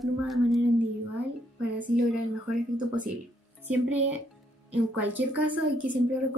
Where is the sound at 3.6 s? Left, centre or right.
Centre.